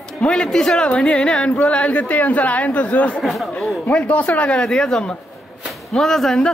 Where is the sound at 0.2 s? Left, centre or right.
Centre.